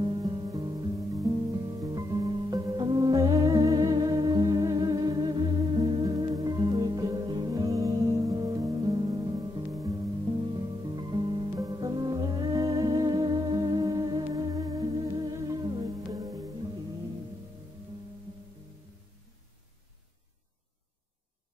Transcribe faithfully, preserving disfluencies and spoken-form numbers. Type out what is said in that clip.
American dream. American dream.